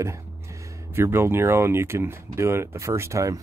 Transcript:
If you're building your own, you can do it the first time.